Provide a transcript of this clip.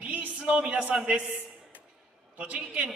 ピースの皆さんです。栃木県。